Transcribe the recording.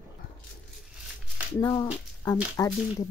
Now I'm adding the